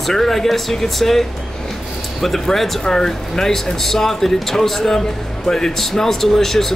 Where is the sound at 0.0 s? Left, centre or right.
Centre.